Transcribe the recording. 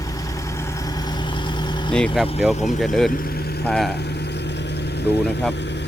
นี่ครับ เดี๋ยวผมจะเดินพา ดูนะครับ